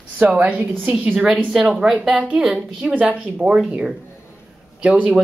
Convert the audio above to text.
So as you can see, she's already settled right back in, because she was actually born here. Jozie